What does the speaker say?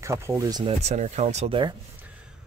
Cup holders in that center console there.